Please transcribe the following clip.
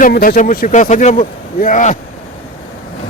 한번 다시 한번 쉴까? 사진 한번. 이야.